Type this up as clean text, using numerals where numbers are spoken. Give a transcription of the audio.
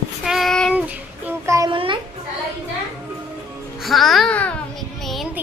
And ఇంకా ఏమున్నాయి? మీకు మెయిన్.